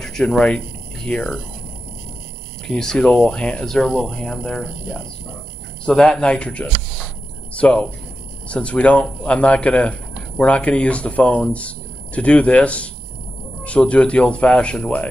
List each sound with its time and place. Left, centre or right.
0.0 s speech: centre
2.7 s speech: centre
3.6 s speech: centre
6.2 s speech: left